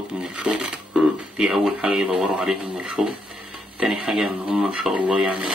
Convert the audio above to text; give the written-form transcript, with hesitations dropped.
من الشغل. دي أول حاجة يدوروا عليها من الشغل. تاني حاجة إن هم إن شاء الله يعني.